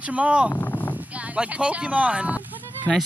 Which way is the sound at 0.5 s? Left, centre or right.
Left.